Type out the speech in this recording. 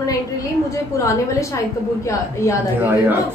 Entry ली, मुझे पुराने वाले शाहिद कपूर की याद आ गई।